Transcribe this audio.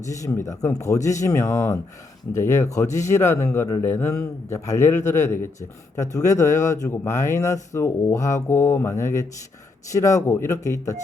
거짓입니다. 그럼 거짓이면 이제 얘 거짓이라는 거를 내는 이제 반례를 들어야 되겠지. 자, 두 개 더해가지고 마이너스 5하고 만약에 7하고 이렇게 있다.